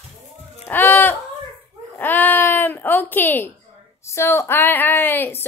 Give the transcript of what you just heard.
Okay. So.